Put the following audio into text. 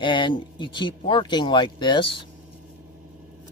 And you keep working like this.